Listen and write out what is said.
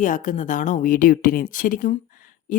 ആക്കുന്നതാണോ video ഇട്ടിന്? ശരിക്കും.